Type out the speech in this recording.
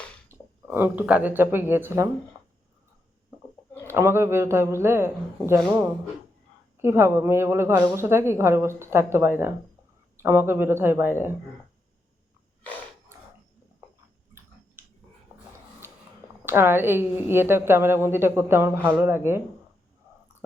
একটু কাজের চাপে গিয়েছিলাম। আমাকেও বেরোতে হয় বুঝলে জানো, কী ভাবো মেয়ে বলে ঘরে বসে থাকি, ঘরে বসে থাকতে পারি না, আমাকে বেরোতে হয় বাইরে। আর এই ইয়েটা ক্যামেরা বন্দিটা করতে আমার ভালো লাগে।